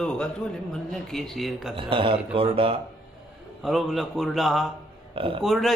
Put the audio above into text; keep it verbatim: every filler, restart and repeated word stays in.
होगा तो बोले मन के शेर का तेरा कोरडा। और वो बोला कोरडा, वो कोरडा।